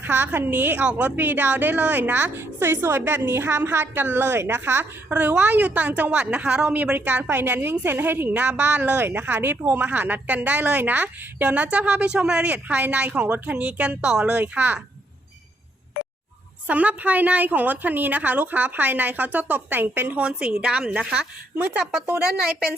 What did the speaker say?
คะคันนี้ออกรถฟรีดาวน์ได้เลยนะ สวยๆ แบบนี้ห้ามพลาดกันเลยนะคะ หรือว่าอยู่ต่างจังหวัดนะคะ เรามีบริการไฟแนนซ์วิ่งเซ็นให้ถึงหน้าบ้านเลยนะคะรีบโทรมาหานัดกันได้เลยนะ เดี๋ยวนัดจะพาไปชมรายละเอียดภายในของรถคันนี้กันต่อเลยค่ะ สำหรับภายในของรถคันนี้นะคะ ลูกค้าภายในเขาจะตกแต่งเป็นโทนสีดำนะคะ มือจับประตูด้านในเป็น